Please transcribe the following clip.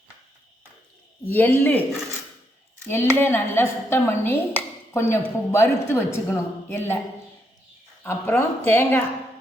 எள்ளை நல்லா சுத்தம் பண்ணி கொஞ்சம் வறுத்து வச்சுக்கணும் எள்ளை. அப்புறம் தேங்காய்.